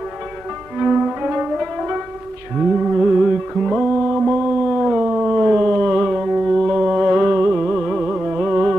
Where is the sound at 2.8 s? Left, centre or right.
Centre.